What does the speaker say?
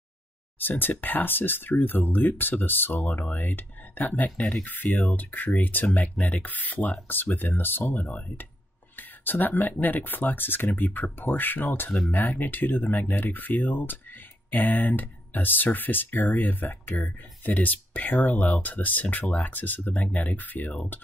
Since it passes through the loops of the solenoid, that magnetic field creates a magnetic flux within the solenoid. So that magnetic flux is going to be proportional to the magnitude of the magnetic field and a surface area vector that is parallel to the central axis of the magnetic field.